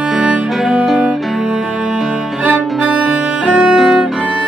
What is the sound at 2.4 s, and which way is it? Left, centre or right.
Music, right.